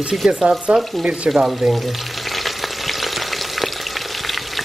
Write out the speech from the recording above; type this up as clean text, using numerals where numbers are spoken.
इसी के साथ साथ मिर्च डाल देंगे।